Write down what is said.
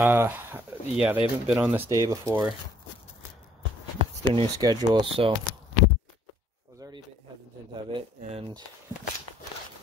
Yeah, they haven't been on this day before. It's their new schedule, so I was already a bit hesitant of it, and